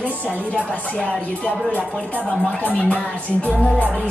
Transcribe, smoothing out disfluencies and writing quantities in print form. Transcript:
Salir a pasear, yo te abro la puerta, vamos a caminar, sintiendo la brisa.